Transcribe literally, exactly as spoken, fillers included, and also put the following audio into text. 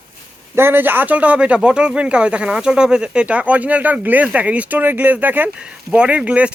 দেখেন, এই যে আঁচলটা হবে এটা bottle green colour. দেখেন, আঁচলটা হবে এটা। অরিজিনালটার গ্লেজ দেখেন, স্টোনের গ্লেজ দেখেন, বডির গ্লেজ।